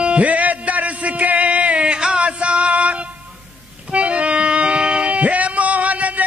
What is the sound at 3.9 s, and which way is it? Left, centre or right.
Music, right.